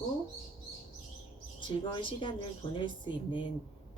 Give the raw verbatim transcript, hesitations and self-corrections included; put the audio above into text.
즐거운 시간을 보낼 수 있는.